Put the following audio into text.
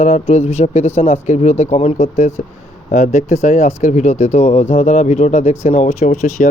যারা tourist visa পেতে চান আজকের ভিডিওতে কমেন্ট করতে দেখতে চাই আজকের ভিডিওতে। তো যারা যারা ভিডিওটা দেখছেন অবশ্যই অবশ্যই শেয়ার।